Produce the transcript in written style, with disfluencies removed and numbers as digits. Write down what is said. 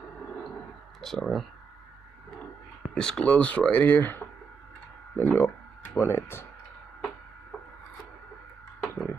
Sorry, it's closed right here. Let me open it.